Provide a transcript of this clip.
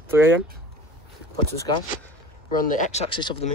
3 a.m. Point to the sky. We're on the x-axis of the moon.